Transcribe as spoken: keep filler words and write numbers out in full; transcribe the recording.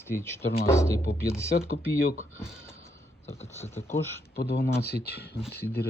чотирнадцятий по п'ятдесят копійок. Так, це також по дванадцять. Ці.